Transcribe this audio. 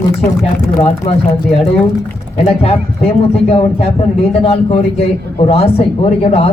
நிச்சயம் கேப்டனோட ஆத்மா சாந்தி அடையும். ஏன்னா தேமுதிகவோட கேப்டன் நீண்ட நாள் கோரிக்கை, ஒரு ஆசை, கோரிக்கையோட.